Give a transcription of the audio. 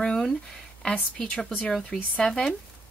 Maroon SP00037.